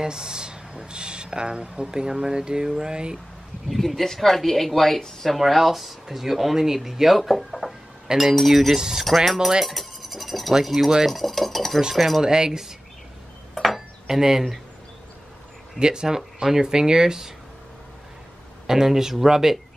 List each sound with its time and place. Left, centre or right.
0.0 s speech: centre
3.6 s speech: centre
9.0 s speech: centre
9.7 s a sound: centre
11.1 s speech: centre
12.2 s speech: centre
13.6 s cutlery: centre
14.0 s speech: centre
15.8 s speech: centre
18.7 s speech: centre